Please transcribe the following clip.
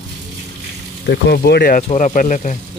देखो बढ़िया छोरा पहले तो।